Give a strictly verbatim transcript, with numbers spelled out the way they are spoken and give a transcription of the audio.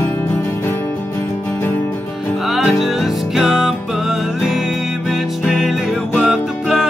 I just can't believe it's really worth the blood.